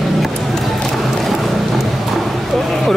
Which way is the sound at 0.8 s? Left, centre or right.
Centre.